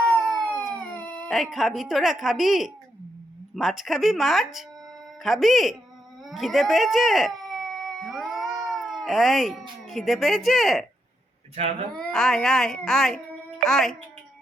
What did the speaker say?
এই খাবি তোরা, খাবি? মাছ খাবি? মাছ খাবি? খিদে পেয়েছে? এই খিদে পেয়েছে? আয় আয় আয় আয়।